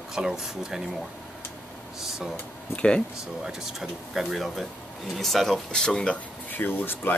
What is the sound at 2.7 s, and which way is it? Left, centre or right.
Speech, centre.